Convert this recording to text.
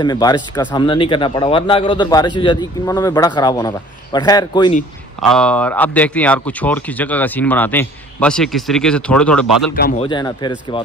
हमें बारिश का सामना नहीं करना पड़ा, वरना अगर उधर बारिश हो जाती कि मनों में बड़ा ख़राब होना था। पर खैर कोई नहीं। और अब देखते हैं यार कुछ और की जगह का सीन बनाते हैं। बस ये किस तरीके से थोड़े थोड़े बादल कम हो जाए ना, फिर इसके बाद।